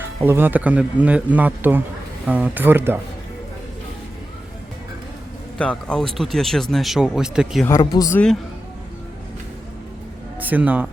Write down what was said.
Але вона така не надто тверда. Так, а ось тут я ще знайшов ось такі гарбузи. Ціна.